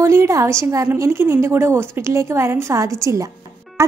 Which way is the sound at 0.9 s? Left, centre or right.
Right.